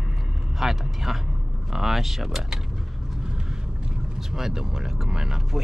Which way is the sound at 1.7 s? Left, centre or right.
Centre.